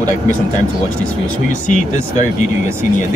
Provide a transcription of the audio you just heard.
I've made some time to watch this video. So you see this very video you're seeing here.